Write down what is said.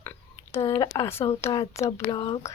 तर असा होता आजचा ब्लॉग.